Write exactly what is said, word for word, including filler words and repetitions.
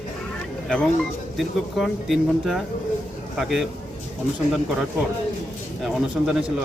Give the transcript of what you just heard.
এবং দীর্ঘক্ষণ তিন ঘন্টা তাকে অনুসন্ধান করার পর আহ, অনুসন্ধানে ছিল।